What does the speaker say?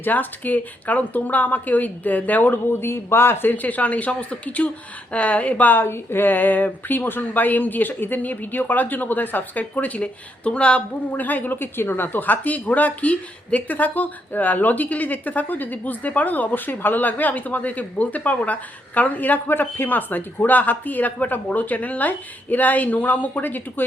Just k, কারণ তোমরা আমাকে ওই দেওর বৌদি বা সেন্সেশন এই সমস্ত কিছু বা ফ্রি মোশন বা এমজি এদের নিয়ে ভিডিও করার জন্য বোধহয় সাবস্ক্রাইব করেছিলে। তোমরা মনে হয় এগুলোকে চেনো না। তো হাতি ঘোড়া কি দেখতে থাকো, লজিক্যালি দেখতে থাকো, যদি বুঝতে পারো অবশ্যই ভালো লাগবে। আমি তোমাদেরকে বলতে পারবো না, কারণ এরা খুব একটা ফেমাস নয়, যে ঘোড়া হাতি এরা খুব একটা বড় চ্যানেল নয়। এরা এই নোংরামো করে যেটুকু।